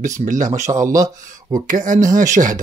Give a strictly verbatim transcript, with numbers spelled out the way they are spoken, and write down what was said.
بسم الله ما شاء الله، وكأنها شهدة.